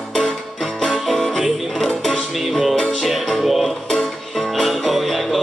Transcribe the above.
Ty mi mówisz miło, ciepło, albo jak.